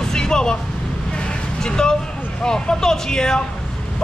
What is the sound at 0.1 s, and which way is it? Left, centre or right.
Music, centre.